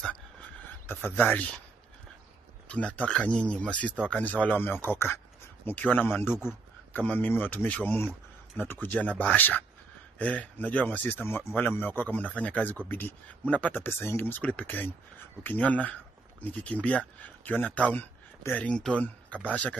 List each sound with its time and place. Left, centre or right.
0.8 s speech: left
2.7 s a man's voice: left
5.8 s a man's voice: left
7.0 s a man's voice: left
14.4 s speech: left